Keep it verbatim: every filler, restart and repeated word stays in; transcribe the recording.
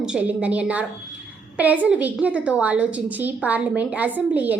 చెల్లిందని అన్నారు. ప్రజలు విజ్ఞతతో ఆలోచించి పార్లమెంట్, అసెంబ్లీ.